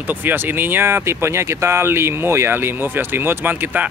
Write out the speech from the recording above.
Untuk Vios ininya tipenya kita Limo ya, Limo Vios Limo, cuman kita